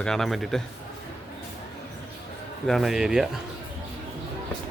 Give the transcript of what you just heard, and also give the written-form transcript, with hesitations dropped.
കാണാൻ വേണ്ടിയിട്ട്. ഇതാണ് ഏരിയ.